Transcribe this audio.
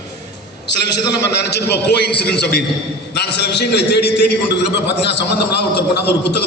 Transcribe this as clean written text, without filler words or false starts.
சில விஷயத்தை நம்ம நினைச்சிருப்போம் கோ இன்சிடென்ட்ஸ் அப்படின்னு. நான் சில விஷயங்களை தேடி தேடி கொண்டு இருக்கிறப்ப பார்த்தீங்கன்னா சம்மந்தம்லாம் ஒருத்தர் கொண்டாந்து ஒரு புத்தகத்தை.